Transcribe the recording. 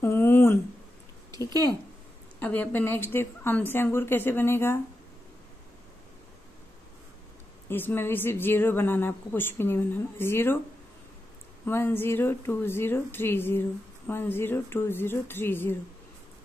ऊन। ठीक है, अब यहाँ पे नेक्स्ट देखो, अम से अंगूर कैसे बनेगा। इसमें भी सिर्फ जीरो बनाना है आपको, कुछ भी नहीं बनाना। 0 1 0 2 0 3 0 1 0 2 0 3 0।